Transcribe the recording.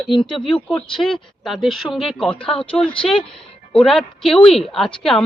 Interview করছে, তাদের সঙ্গে কথা চলছে। ওরা কেউই আজকে।